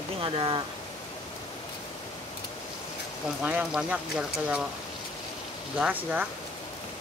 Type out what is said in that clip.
Penting ada pompanya yang banyak biar kayak gas ya.